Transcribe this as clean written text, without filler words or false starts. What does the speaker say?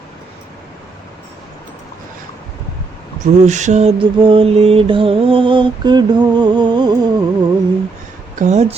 প্রসাদ বলে ঢাক ঢোল কাজ।